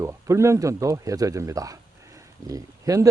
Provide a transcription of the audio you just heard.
불면증도 해소해 줍니다. 현대.